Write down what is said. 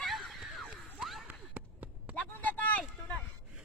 Lakum dekai.